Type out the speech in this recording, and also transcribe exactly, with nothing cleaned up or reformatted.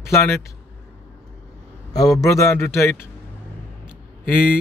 Planet, our brother Andrew Tate, he.